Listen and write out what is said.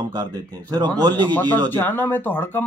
कर देते हैं, सिर्फ बोलने की चीज होती है। चाइना में तो हड़कंप।